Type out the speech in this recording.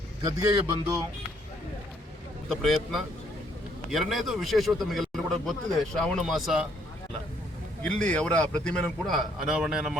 ಗದ್ಗೆಗೆ ಬಂದು ಅಂತ ಪ್ರಯತ್ನ. ಎರಡನೇದು ವಿಶೇಷವಾಗಿ ತಮಗೆಲ್ಲರೂ ಕೂಡ ಗೊತ್ತಿದೆ, ಶ್ರಾವಣ ಮಾಸ ಇಲ್ಲಿ ಅವರ ಪ್ರತಿಮೆಯನ್ನು ಕೂಡ ಅನಾವರಣೆಯನ್ನು.